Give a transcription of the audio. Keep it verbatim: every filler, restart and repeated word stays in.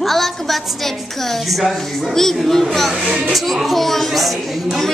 I like about today because we, we wrote two poems and we.